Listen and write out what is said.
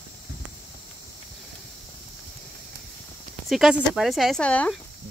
Sí, casi se parece a esa, ¿verdad?